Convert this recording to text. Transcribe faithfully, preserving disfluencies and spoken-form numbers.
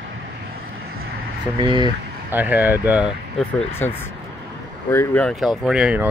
For me, I had, uh, for, since we, we are in California, you know,